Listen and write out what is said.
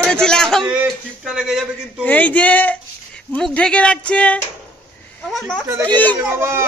করেছিলাম। চিপটা লেগে যাবে কিন্তু। এই যে মুখ ঢেকে রাখছে। চিপটা লেগে যাবে বাবা।